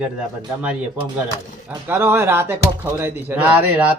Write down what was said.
કરતા પણ તમારી એ કોમ કરાવે. હા, કરો હવે રાતે કોક ખવડાવી દઈશ. ના રે રાત.